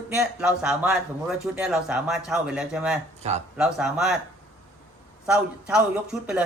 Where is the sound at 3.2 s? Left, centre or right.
Centre.